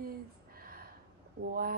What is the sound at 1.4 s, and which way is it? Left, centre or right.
Speech, right.